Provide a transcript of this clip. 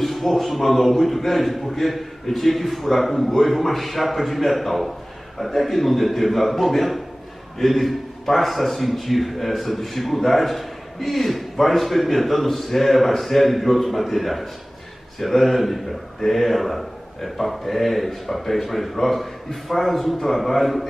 Esforço manual muito grande, porque ele tinha que furar com um goivo uma chapa de metal. Até que num determinado momento ele passa a sentir essa dificuldade e vai experimentando uma série de outros materiais, cerâmica, tela, papéis, papéis mais grossos, e faz um trabalho.